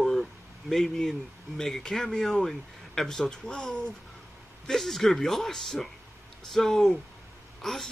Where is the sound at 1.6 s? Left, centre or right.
Centre.